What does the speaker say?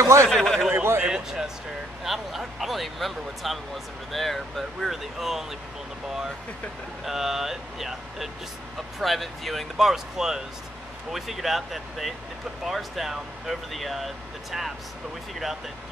Was. It was. Manchester. I don't even remember what time it was over there, but we were the only people in the bar. Yeah, just a private viewing. The bar was closed, but we figured out that they put bars down over the taps, but we figured out that